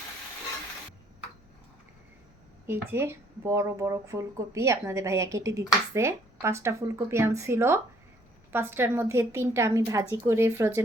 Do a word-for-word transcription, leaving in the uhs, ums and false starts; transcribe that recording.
এই যে বড় বড় ফুলকপি আপনাদের ভাইয়া কেটে দিতেছে। পাঁচটা ফুলকপি আনছিল, পাঁচটার মধ্যে তিনটা আমি ভাজি করে ফ্রোজেন।